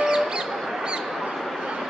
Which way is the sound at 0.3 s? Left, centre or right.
Right.